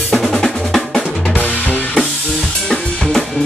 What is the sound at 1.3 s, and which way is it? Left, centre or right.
Drum kit, left.